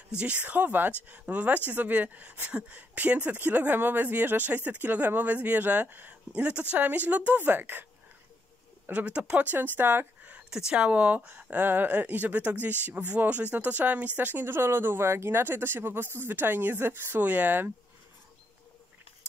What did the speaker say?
Gdzieś schować. No wyobraźcie sobie 500-kilogramowe zwierzę, 600-kilogramowe zwierzę, ile to trzeba mieć lodówek, żeby to pociąć tak, to ciało i żeby to gdzieś włożyć, no to trzeba mieć strasznie dużo lodówek, inaczej to się po prostu zwyczajnie zepsuje.